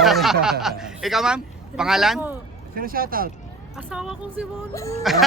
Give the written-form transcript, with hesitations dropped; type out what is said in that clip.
Ikaw, ma'am? Pangalan? Sino shoutout? Asawa ko si Mono.